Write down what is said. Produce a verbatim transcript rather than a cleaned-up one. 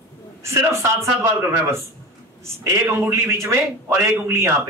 सिर्फ सात सात बार करना है बस, एक अंगुली बीच में और एक उंगली यहाँ पे।